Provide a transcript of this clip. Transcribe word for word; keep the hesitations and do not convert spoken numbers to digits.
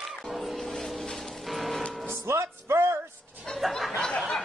Sluts first!